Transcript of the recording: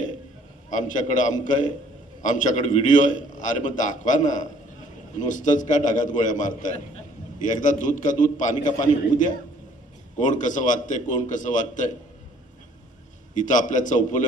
आमच्याकडं अमकं आहे, आमच्याकडे व्हिडिओ आहे. अरे मग दाखवा ना, नुसतंच का ढगात गोळ्या मारताय? एकदा दूध का दूध, पाणी का पाणी होऊ द्या. कोण कसं वागतंय, कोण कसं वागतंय. इथं आपल्या चौफुले.